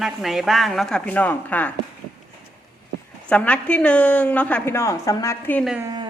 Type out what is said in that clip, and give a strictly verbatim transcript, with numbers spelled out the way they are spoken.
นักไหนบ้างเนาะค่ะพี่น้องค่ะ สำนักที่หนึ่งเนาะค่ะพี่น้องสำนักที่หนึ่ง